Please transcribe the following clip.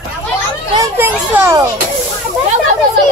Don't think so.